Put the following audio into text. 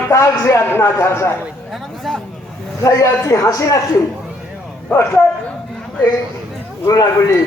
তাক যে না দেখা যায়, হাসিনাতিন, অর্থাৎ এই গুণাগুলি।